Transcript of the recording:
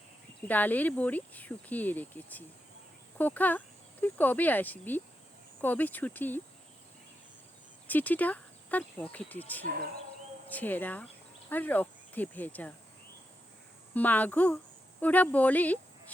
ডালের বড়ি শুকিয়ে রেখেছি। খোকা, তুই কবে আসবি, কবে ছুটি? চিঠিটা তার পকেটে ছিল, ছেঁড়া আর রক্তে ভেজা। মা গো, ওরা বলে।